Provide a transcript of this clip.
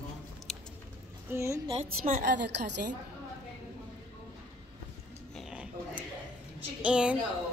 And that's my other cousin. And.